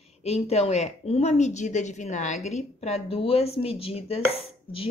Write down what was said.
Então, é uma medida de vinagre para duas medidas de